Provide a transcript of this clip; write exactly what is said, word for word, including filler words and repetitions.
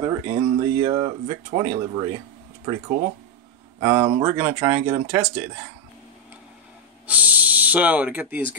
In the uh, VIC twenty livery. It's pretty cool. Um, we're gonna try and get them tested. So to get these